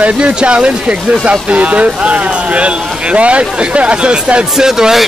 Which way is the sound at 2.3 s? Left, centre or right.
Right.